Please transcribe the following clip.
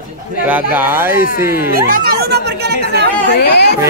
La Daisy. Cada uno porque le.